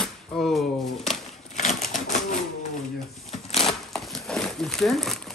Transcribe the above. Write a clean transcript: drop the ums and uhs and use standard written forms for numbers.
Oh. Oh, yes. You send?